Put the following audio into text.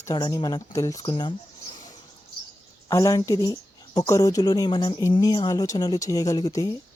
మనం తెలుసుకున్నాం. అలాంటిది ఒక రోజులోనే మనం ఎన్ని ఆలోచనలు చేయగలిగితే.